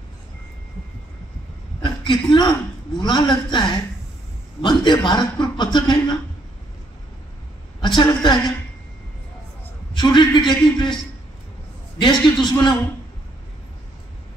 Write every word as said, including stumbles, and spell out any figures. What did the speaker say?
कितना बुरा लगता है वंदे भारत पर पत्थर फेंकना, अच्छा लगता है क्या? Should it be taking place? देश के दुश्मन है वो।